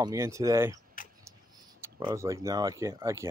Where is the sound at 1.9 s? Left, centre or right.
Centre.